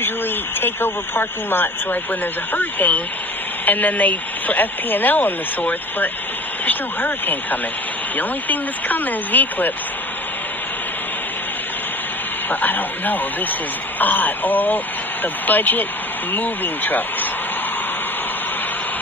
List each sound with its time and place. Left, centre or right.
0.6 s speech: left
2.5 s speech: left
12.4 s speech: left